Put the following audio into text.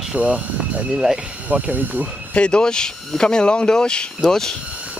Sure. I mean, like, what can we do? Hey Doge, you coming along, Doge? Doge?